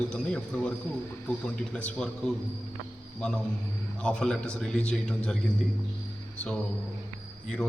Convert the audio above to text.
జరుగుతుంది. ఎప్పటి వరకు 220+ వరకు మనం offer letters release చేయడం జరిగింది. సో ఈరోజు.